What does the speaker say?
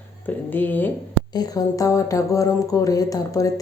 দিয়ে এখন তাওয়াটা গরম করে তারপরে।